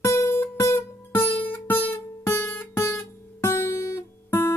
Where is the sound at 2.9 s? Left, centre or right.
Left.